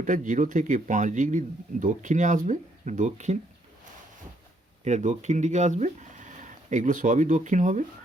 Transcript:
এটা 0 থেকে 5 ডিগ্রি দক্ষিণে আসবে, দক্ষিণ, এটা দক্ষিণ দিকে আসবে, এগুলো সবই দক্ষিণ হবে।